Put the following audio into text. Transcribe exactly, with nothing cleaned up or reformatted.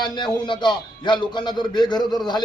अन्याय होऊ नका. या लोकांना जर बेघर जर झाले.